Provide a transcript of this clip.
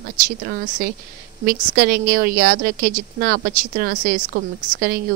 अच्छी तरह से मिक्स करेंगे और याद रखें जितना आप अच्छी तरह से इसको मिक्स करेंगे।